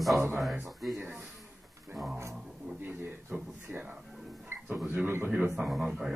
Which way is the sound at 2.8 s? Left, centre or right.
Right.